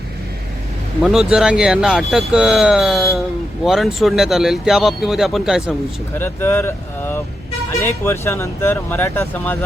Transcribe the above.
मनोज जरांगे यांना अटक वॉरंट सोडण्यात आलेलं, त्या बाबतीमध्ये आपण काय सांगू इच्छिता? खरं तर अनेक वर्षानंतर मराठा समाजा.